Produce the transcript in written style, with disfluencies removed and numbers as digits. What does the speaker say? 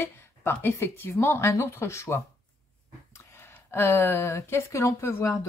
par effectivement un autre choix. Qu'est-ce que l'on peut voir?